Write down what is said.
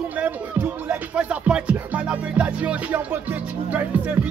Mesmo que o moleque faz a parte, mas na verdade hoje é um banquete com verme servido.